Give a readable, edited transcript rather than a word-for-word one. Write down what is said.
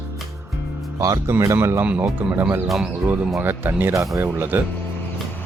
பார்க்கும் இடமெல்லாம் நோக்கும் இடமெல்லாம் முழுவதுமாக தண்ணீராகவே உள்ளது.